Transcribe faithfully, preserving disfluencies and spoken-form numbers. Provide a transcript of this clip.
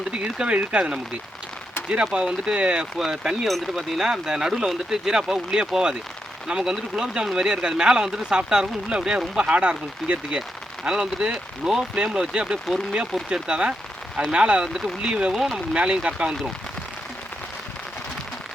வந்துட்டு இழுக்கவே இழுக்காது நமக்கு. ஜீராப்பாவு வந்துட்டு தண்ணியை வந்துட்டு பார்த்தீங்கன்னா அந்த நடுவில் வந்துட்டு ஜீராப்பாவு உள்ளே போகாது. நமக்கு வந்துட்டு குலோப் ஜாமுன் மாதிரியே இருக்காது. மேலே வந்துட்டு சாஃப்டாக இருக்கும், உள்ளே அப்படியே ரொம்ப ஹார்டாக இருக்கும் திங்கிறதுக்கே. அதனால் வந்துட்டு லோ ஃப்ளேமில் வச்சு அப்படியே பொறுமையாக பொரிச்சு எடுத்தால் தான் அது மேலே வந்துட்டு உள்ளேயும் வேவும், நமக்கு மேலேயும் கரெக்டாக வந்துடும்.